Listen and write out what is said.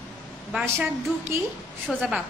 বাসাত ঢুকি সোজা।